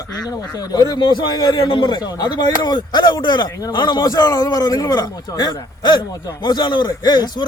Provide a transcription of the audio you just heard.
ഒരു മോശമായ കാര്യമാണ് പറഞ്ഞത്. അത് ഭയങ്കര അല്ല കൂട്ടുകാരാ, ആണോ മോശമാണോ? അത് പറ, നിങ്ങൾ പറ. മോശമാണോ പറ. ഏ.